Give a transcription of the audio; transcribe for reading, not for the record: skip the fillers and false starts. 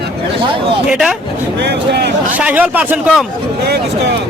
এটা শাহিওয়াল পার্সেন্ট কম।